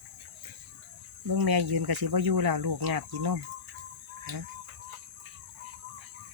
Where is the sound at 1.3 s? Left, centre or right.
Right.